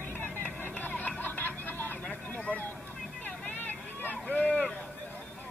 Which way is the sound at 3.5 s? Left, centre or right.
Left.